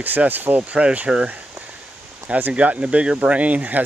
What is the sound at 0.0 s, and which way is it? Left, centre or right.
Speech, right.